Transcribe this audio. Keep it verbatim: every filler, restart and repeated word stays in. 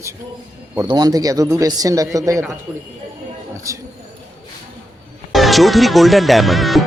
আচ্ছা, বর্ধমান থেকে এত দূর এসছেন ডাক্তার দেখাতে? কাজ করি। আচ্ছা। Chowdhury gold and diamond.